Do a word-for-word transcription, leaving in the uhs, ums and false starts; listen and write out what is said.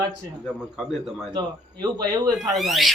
વાત છે. એટલે મને ખબર તમારી. તો એવું એવું એ ફાળ ગાય.